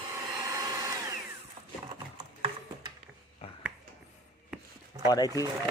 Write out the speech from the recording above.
พอได้ที่แล้ว